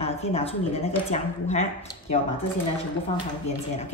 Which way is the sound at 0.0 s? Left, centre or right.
Centre.